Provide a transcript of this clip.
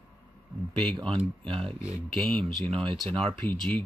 big on games. You know, it's an RPG.